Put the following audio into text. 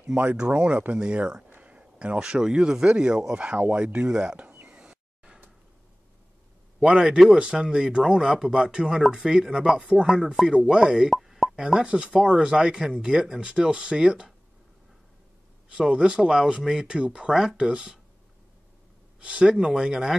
my drone up in the air. And I'll show you the video of how I do that. What I do is send the drone up about 200 feet and about 400 feet away, and that's as far as I can get and still see it. So this allows me to practice signaling and